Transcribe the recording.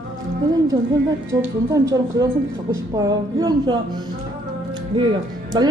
선생님, 저 전사님처럼 그런 성격 갖고 싶어요. 휘영처럼. 네.